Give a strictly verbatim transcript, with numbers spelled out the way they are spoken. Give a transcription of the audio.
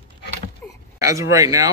As of right now,